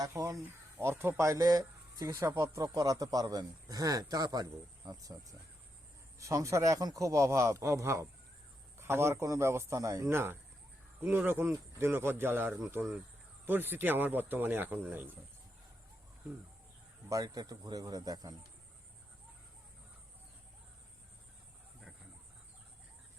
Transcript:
এখন অর্থ পাইলে চিকিৎসাপত্র করাতে পারবেন? হ্যাঁ, তা পারবো। আচ্ছা আচ্ছা। সংসারে এখন খুব অভাব, অভাব, খাবার কোনো ব্যবস্থা নাই? না, কোনো রকম দিনপথ জ্বালার মতন পরিস্থিতি আমার বর্তমানে এখন নাই। বাড়িটা একটু ঘুরে ঘুরে দেখান। দেখান।